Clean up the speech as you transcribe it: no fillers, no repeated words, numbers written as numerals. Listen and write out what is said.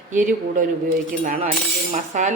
എരി കൂടുതൽ ഉപയോഗിക്കുന്നതാണോ, അല്ലെങ്കിൽ മസാല.